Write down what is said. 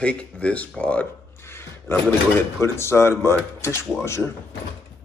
Take this pod and I'm going to go ahead and put it inside of my dishwasher.